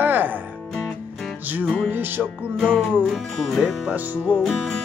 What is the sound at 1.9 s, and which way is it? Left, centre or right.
Music, right.